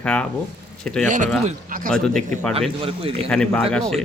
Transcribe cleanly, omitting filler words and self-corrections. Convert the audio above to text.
দেখাবো, সেটাই আপনারা হয়তো দেখতে পারবেন। এখানে বাঘ আসে।